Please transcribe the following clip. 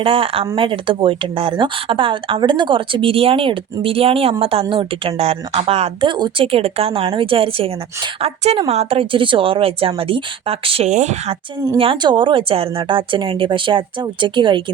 അമ്മയുടെ അടുത്ത് പോയിട്ടുണ്ടായിരുന്നു. അപ്പോൾ അവിടുന്ന് കുറച്ച് ബിരിയാണി അമ്മ തന്നു വിട്ടിട്ടുണ്ടായിരുന്നു. അപ്പോൾ അത് ഉച്ചയ്ക്ക് എടുക്കാമെന്നാണ് വിചാരിച്ചേക്കുന്നത്. അച്ഛന് മാത്രം ഇച്ചിരി ചോറ് വെച്ചാൽ മതി. പക്ഷേ അച്ഛൻ, ഞാൻ ചോറ് വെച്ചായിരുന്നു കേട്ടോ അച്ഛന് വേണ്ടി. പക്ഷേ അച്ഛൻ ഉച്ചയ്ക്ക് കഴിക്കും.